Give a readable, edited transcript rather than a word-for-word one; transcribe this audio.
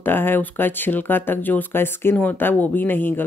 है, उसका छिलका तक जो उसका स्किन होता है वो भी नहीं गलता।